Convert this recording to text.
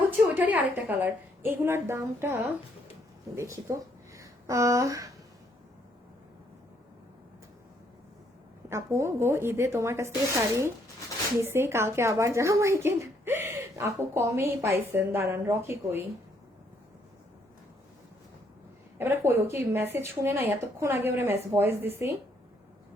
হচ্ছে ওইটারই আরেকটা কালার। এগুলার দামটা দেখি তো। আপু গো, ঈদে তোমার কাছ থেকে শাড়ি নিছি, কালকে আবার জামাই কেন। আপু কমেই পাইছেন। দাঁড়ান, রকি কই এবারে? কই ও কি মেসেজ শুনে নাই? এতক্ষণ আগে ওরে ভয়েস দিছি।